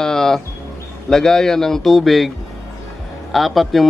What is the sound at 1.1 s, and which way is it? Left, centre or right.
Speech, centre.